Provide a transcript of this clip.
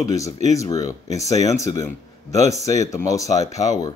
Elders of Israel, and say unto them, Thus saith the Most High Power,